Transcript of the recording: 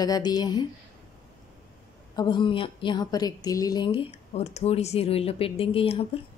लगा दिए हैं। अब हम यहाँ पर एक तीली लेंगे और थोड़ी सी रुई लपेट देंगे यहाँ पर।